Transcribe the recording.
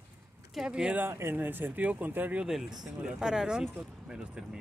Que queda en el sentido contrario del Pararón. Me los terminé.